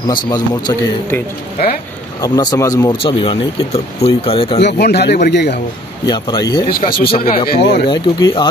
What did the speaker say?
अपना समाज मोर्चा के अपना समाज मोर्चा भिवानी की तरफ पूरी कार्यकारिणी यहाँ पर आई है। एसपी साहब को ज्ञापन दिया गया है क्योंकि आज।